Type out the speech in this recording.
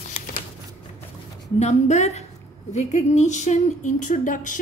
Number recognition introduction.